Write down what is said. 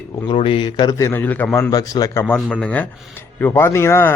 உங்களுடைய கருத்து என்ன சொல்லி கமெண்ட் பாக்ஸில் கமெண்ட் பண்ணுங்கள். இப்போ பார்த்தீங்கன்னா